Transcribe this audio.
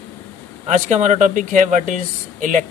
आज का हमारा टॉपिक है what is.